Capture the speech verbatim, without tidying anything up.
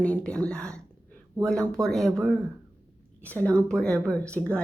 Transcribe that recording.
Ang lahat. Walang forever. Isa lang ang forever, si God.